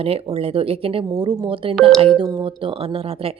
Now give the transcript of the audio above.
ಒಳ್ಳೆಯದು. ಏಕೆಂದರೆ 3:30ರಿಂದ 5:30 ಅನ್ನೋರಾದರೆ.